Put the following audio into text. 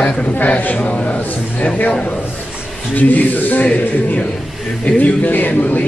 Have compassion on us and help us. Jesus said to him, If you can believe.